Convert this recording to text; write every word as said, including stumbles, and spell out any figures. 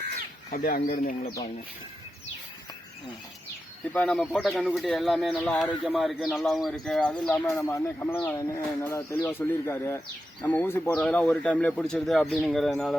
அப்படியே அங்கேருந்து எங்களை பாருங்க. இப்போ நம்ம போட்ட கண்ணுக்குட்டி எல்லாமே நல்லா ஆரோக்கியமாக இருக்குது, நல்லாவும் இருக்குது. அது இல்லாமல் நம்ம அண்ணன் கமலநாதன் நல்லா தெளிவாக சொல்லியிருக்காரு, நம்ம ஊசி போடுறதெல்லாம் ஒரு டைம்லேயே பிடிச்சிருது அப்படிங்கிறதுனால.